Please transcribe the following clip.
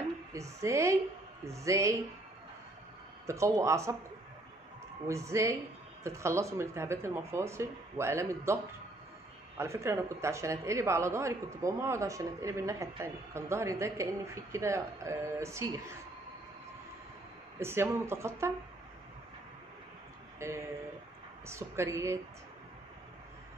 إزاي تقووا اعصابكم، وازاي تتخلصوا من التهابات المفاصل والام الظهر. على فكرة أنا كنت عشان اتقلب على ظهري كنت بقوم اقعد عشان اتقلب الناحية التانية، كان ظهري ده كأن فيه كده سيخ. الصيام المتقطع، السكريات.